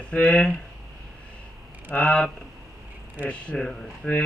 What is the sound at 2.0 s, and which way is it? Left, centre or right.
Speech, centre.